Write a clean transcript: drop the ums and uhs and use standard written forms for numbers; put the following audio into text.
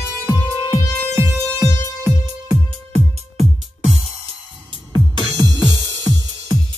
(no speech)